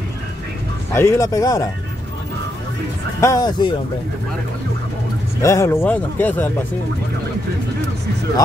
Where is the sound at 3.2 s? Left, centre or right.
Centre.